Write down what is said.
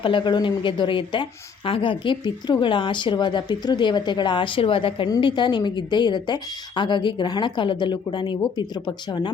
ಫಲಗಳು ನಿಮಗೆ ದೊರೆಯುತ್ತೆ. ಹಾಗಾಗಿ ಪಿತೃಗಳ ಆಶೀರ್ವಾದ, ಪಿತೃದೇವತೆಗಳ ಆಶೀರ್ವಾದ ಖಂಡಿತ ನಿಮಗಿದ್ದೇ ಇರುತ್ತೆ. ಹಾಗಾಗಿ ಗ್ರಹಣ ಕಾಲದಲ್ಲೂ ಕೂಡ ನೀವು ಪಿತೃಪಕ್ಷವನ್ನು.